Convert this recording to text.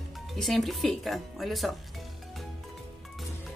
E sempre fica, olha só.